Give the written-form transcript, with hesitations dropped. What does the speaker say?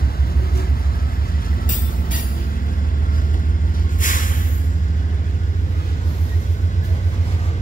(no speech)